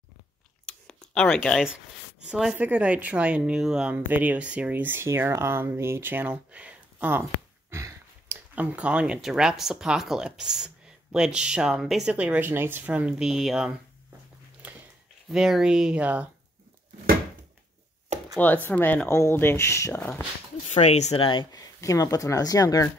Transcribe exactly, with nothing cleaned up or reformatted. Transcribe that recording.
Alright guys, so I figured I'd try a new um, video series here on the channel. Um, I'm calling it Derap's Apocalypse, which um, basically originates from the um, very, uh, well, it's from an oldish uh, phrase that I came up with when I was younger.